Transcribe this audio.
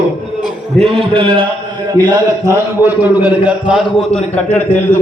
దేవుని బిడ్డలారా, ఇలాగ తాగుబోతుడు కనుక తాగుబోతుని కట్టడి తెలియదు.